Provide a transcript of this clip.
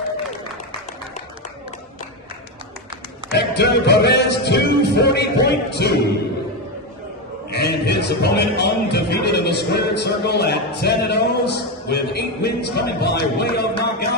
Hector Perez, 240.2. And his opponent undefeated in the squared circle at 10-0 with 8 wins coming by way of knockout.